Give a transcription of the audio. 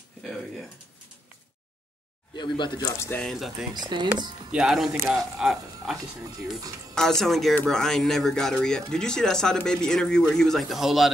Hell yeah. Yeah, we about to drop Stains, I think. Stains? Yeah, I don't think I can send it to you real quick. I was telling Garrett, bro, I ain't never got a react. Did you see that Sada Baby interview where he was like the whole lot of